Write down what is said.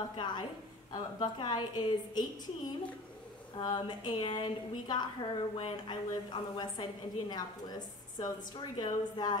Buckeye. Buckeye is 18, and we got her when I lived on the west side of Indianapolis. So the story goes that